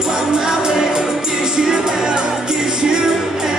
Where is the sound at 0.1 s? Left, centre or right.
Right.